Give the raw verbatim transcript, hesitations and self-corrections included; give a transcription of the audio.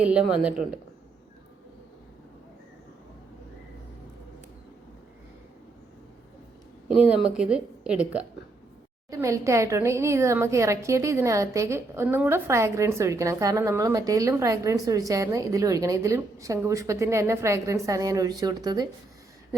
എല്ലാം വന്നിട്ടുണ്ട്. ഇനി നമുക്കിത് എടുക്കാം. മെൽറ്റ് ആയിട്ടുണ്ട്. ഇനി ഇത് നമുക്ക് ഇറക്കിയിട്ട് ഇതിനകത്തേക്ക് ഒന്നും കൂടെ ഫ്രാഗ്രൻസ് ഒഴിക്കണം. കാരണം നമ്മൾ മറ്റേതിലും ഫ്രാഗ്രൻസ് ഒഴിച്ചായിരുന്നു, ഇതിലും ഒഴിക്കണം. ഇതിലും ശംഖുപുഷ്പത്തിന്റെ തന്നെ ഫ്രാഗ്രൻസ് ആണ് ഞാൻ ഒഴിച്ചു കൊടുത്തത്.